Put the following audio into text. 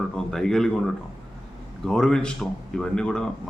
ఉండటం, దయగలిగి ఉండటం, గౌరవించటం, ఇవన్నీ కూడా.